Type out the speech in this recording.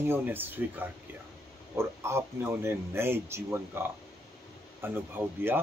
ने स्वीकार किया और आपने उन्हें नए जीवन का अनुभव दिया।